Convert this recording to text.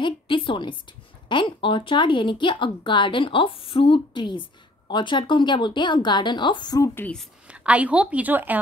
है dishonest. And orchard यानी कि a garden of fruit trees. Orchard को हम क्या बोलते हैं? A garden of fruit trees. I hope ये जो